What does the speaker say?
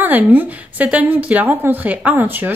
Un ami, cet ami qu'il a rencontré à Antioche.